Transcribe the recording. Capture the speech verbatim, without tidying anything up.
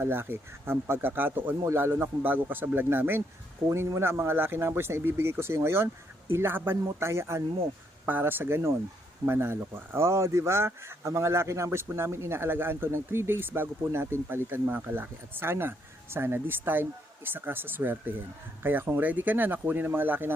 Kalaki, ang pagkakataon mo, lalo na kung bago ka sa vlog namin, kunin mo na ang mga lucky numbers na ibibigay ko sa iyo ngayon, ilaban mo, tayaan mo, para sa ganon, manalo ka. Oh, di ba? Ang mga lucky numbers po namin, inaalagaan to ng three days bago po natin palitan, mga kalaki. At sana, sana this time, isa ka sa swertehin. Kaya kung ready ka na, na kunin ang mga lucky